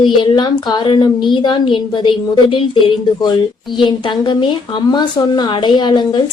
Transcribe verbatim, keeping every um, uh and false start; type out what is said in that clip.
எல்லாம் காரணம் நீதான் என்பதை முதலில் தெரிந்து கொள். என் தங்கமே, அம்மா சொன்ன அடையாளங்கள்.